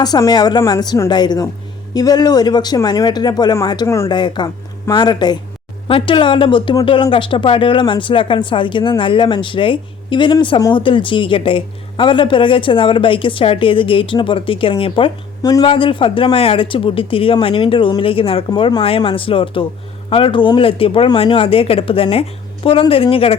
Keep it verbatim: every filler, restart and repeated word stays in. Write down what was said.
ആ സമയം അവരുടെ മനസ്സിനുണ്ടായിരുന്നു. ഇവരിലും ഒരുപക്ഷെ മനുവേട്ടനെ പോലെ മാറ്റങ്ങളുണ്ടായേക്കാം. മാറട്ടെ. മറ്റുള്ളവരുടെ ബുദ്ധിമുട്ടുകളും കഷ്ടപ്പാടുകളും മനസ്സിലാക്കാൻ സാധിക്കുന്ന നല്ല മനുഷ്യരായി ഇവരും സമൂഹത്തിൽ ജീവിക്കട്ടെ. അവരുടെ പിറകെ ചെന്ന് അവർ ബൈക്ക് സ്റ്റാർട്ട് ചെയ്ത് ഗേറ്റിന് പുറത്തേക്ക് ഇറങ്ങിയപ്പോൾ മുൻവാതിൽ ഭദ്രമായി അടച്ചു പൂട്ടി തിരികെ മനുവിന്റെ റൂമിലേക്ക് നടക്കുമ്പോൾ മായ മനസ്സിലോർത്തു. അവൾ റൂമിലെത്തിയപ്പോൾ മനു അതേ കിടപ്പ് തന്നെ, പുറംതിരിഞ്ഞ് കിട.